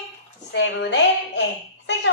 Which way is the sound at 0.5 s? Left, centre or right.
Left.